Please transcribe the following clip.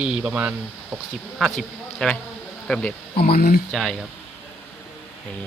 ที่ประมาณ 60 50 ใช่ไหม frame rate ประมาณนั้น ใช่ครับ นี่